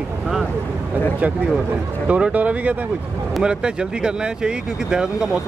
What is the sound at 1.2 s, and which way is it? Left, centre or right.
Speech, right.